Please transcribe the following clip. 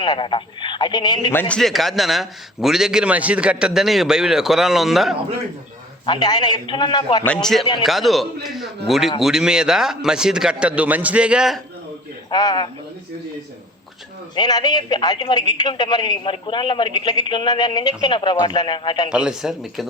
అన్నాడట. అయితే నేను మంచిదే కాదు నాన్న, గుడి దగ్గర మసీదు కట్టద్దని బైబిల్ ఖురాన్లో ఉందా? అంటే ఆయన చెప్తున్నా నాకు అట్లా మంచిదే ఉన్నది అని. కాదు, గుడి మీద మసీదు కట్టద్దు, మంచిదేగా. నేను అదే చెప్పి, అయితే మరి గిట్లుంటే మరి ఖురాన్లో మరి గిట్ల గిట్ల ఉన్నది అని నేను చెప్తున్నా ప్రభా అట్లనే అతనికి. పర్లేదు సార్, మీ కింద.